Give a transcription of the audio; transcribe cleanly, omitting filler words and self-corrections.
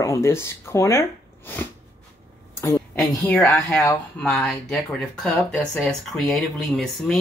On this corner. And here I have my decorative cup that says Creatively Missme.